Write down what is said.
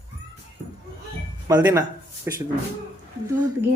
मला दे ना पिशवी दे. दूध घे.